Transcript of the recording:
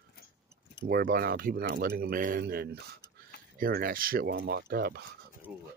Worry about how people not letting them in and hearing that shit while I'm locked up.